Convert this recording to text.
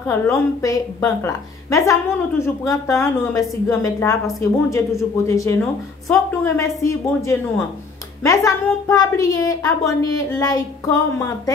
Lompe Bank la. Mes amours, nou toujou pran tan, nou remèsi Granmèt la paske Bondye toujou pwoteje nou. Fòk nou remèsi Bondye nou an. Mes amours, pa bliye abòne, like, kòmante.